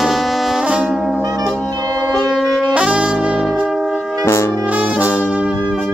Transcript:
(no speech)